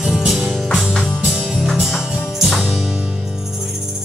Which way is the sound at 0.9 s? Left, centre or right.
Centre.